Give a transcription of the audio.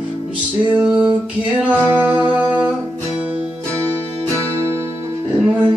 I'm still looking up. And when